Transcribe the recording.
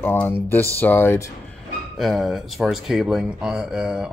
On this side, as far as cabling,